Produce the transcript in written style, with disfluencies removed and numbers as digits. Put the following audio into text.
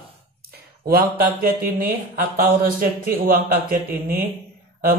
Uang kaget ini atau rezeki uang kaget ini.